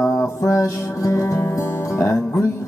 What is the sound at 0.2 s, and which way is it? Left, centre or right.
Music, left.